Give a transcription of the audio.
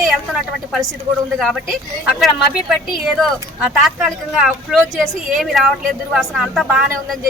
వెళ్తున్నటువంటి పరిస్థితి కూడా ఉంది. కాబట్టి అక్కడ మభ్యపెట్టి ఏదో తాత్కాలికంగా క్లోజ్ చేసి ఏమి రావట్లేదు, దుర్వాసన అంతా బాగానే ఉందని.